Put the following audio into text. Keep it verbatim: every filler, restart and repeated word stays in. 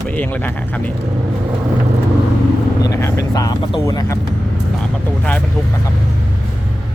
ไว้เองเลยนะฮะคันนี้ นี่นะฮะเป็นสามประตูนะครับสามประตูท้ายบรรทุกนะครับ